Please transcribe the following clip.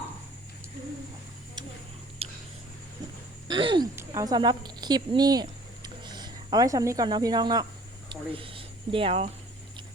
เอาสำหรับคลิปนี้ เอาไว้ส่ำนี้ก่อนเนาะพี่น้องเนาะ เดี๋ยว